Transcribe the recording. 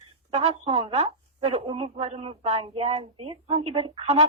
Daha sonra böyle omuzlarınızdan geldi. Sanki böyle kanat.